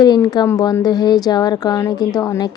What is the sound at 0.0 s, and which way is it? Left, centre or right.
Speech, left.